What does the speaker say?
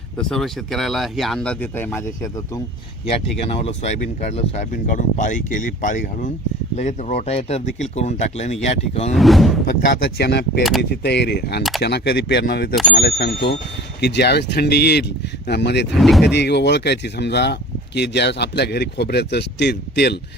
तर सर्व शेतकऱ्याला ही अंदाज देत आहे माझ्या शेतातून. या ठिकाणावर सोयाबीन काढलं, सोयाबीन काढून पाळी केली, पाळी घालून लगेच रोटावेटर देखील करून टाकलं आणि या ठिकाणाहून फक्त आता चना पेरण्याची तयारी आहे. आणि चना कधी पेरणार आहे तर तुम्हाला सांगतो की ज्यावेळेस थंडी येईल, म्हणजे थंडी कधी ओळखायची समजा की ज्यावेळेस आपल्या घरी खोबऱ्याचं तेल.